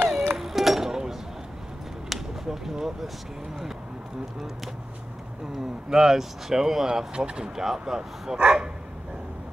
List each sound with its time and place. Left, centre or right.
0.1 s music: centre
2.0 s a sound: centre
5.9 s speech: centre